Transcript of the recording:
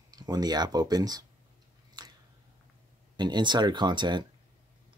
When the app opens. In insider content,